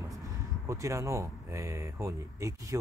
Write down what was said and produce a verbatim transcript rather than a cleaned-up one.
こちらの、えー、方に駅標。